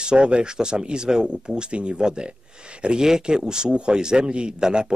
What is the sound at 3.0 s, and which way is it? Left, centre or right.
Speech, centre.